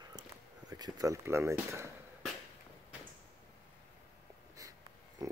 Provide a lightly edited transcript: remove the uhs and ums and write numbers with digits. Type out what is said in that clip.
Aquí está el planeta.